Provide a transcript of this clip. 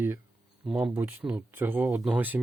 Мабуть, ну, цього одного сім'ї.